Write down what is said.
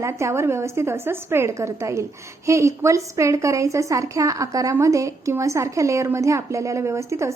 त्यावर व्यवस्थित असं स्प्रेड करता येईल. हे इक्वल स्प्रेड करायचं, सारख्या आकारामध्ये किंवा सारख्या लेअरमध्ये आपल्याला व्यवस्थित.